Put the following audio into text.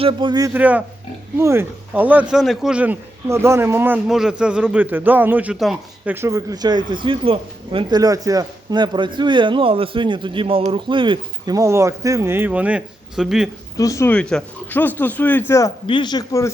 Повітря. Ну, але це не кожен на даний момент може це зробити. Да, ночі там, якщо виключається світло, вентиляція не працює, ну, але свині тоді малорухливі і малоактивні, і вони собі тусуються. Що стосується більших поросят,